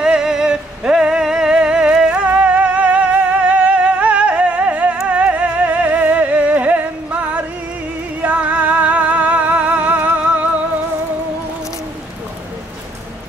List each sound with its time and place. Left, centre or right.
0.0 s music: centre